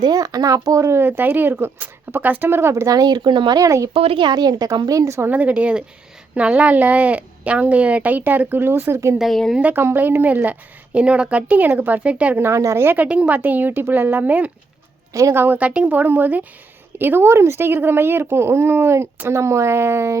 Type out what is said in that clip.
ஆனால் அப்போது ஒரு தைரியம் இருக்கும், அப்போ கஸ்டமருக்கும் அப்படி தானே இருக்குன்ற மாதிரி. ஆனால் இப்போ வரைக்கும் யாரும் என்கிட்ட கம்ப்ளைண்ட் சொன்னது கிடையாது. நல்லா இல்லை, அங்கே டைட்டாக இருக்குது, லூஸ் இருக்குது, இந்த எந்த கம்ப்ளைண்ட்டுமே இல்லை. என்னோடய கட்டிங் எனக்கு பர்ஃபெக்டாக இருக்குது. நான் நிறையா கட்டிங் பார்த்தேன் யூடியூப்பில் எல்லாமே. எனக்கு அவங்க கட்டிங் போடும்போது ஏதோ ஒரு மிஸ்டேக் இருக்கிற மாதிரியே இருக்கும். ஒன்று நம்ம.